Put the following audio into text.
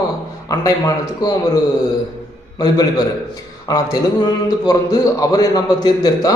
அண்டை மாநிலத்துக்கும் அவர் மதிப்பளிப்பார். ஆனால் தெலுங்குலேருந்து பிறந்து அவரை நம்ம தேர்ந்தெடுத்தால்.